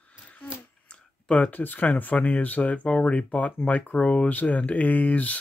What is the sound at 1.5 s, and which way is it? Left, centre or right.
Speech, left.